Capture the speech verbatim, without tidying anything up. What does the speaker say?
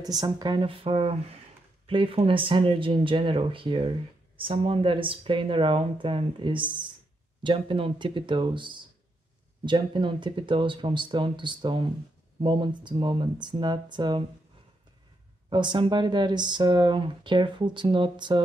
It is some kind of uh, playfulness energy in general here. Someone that is playing around and is jumping on tippy toes, jumping on tippy toes from stone to stone, moment to moment. Not, um, well, somebody that is uh, careful to not uh,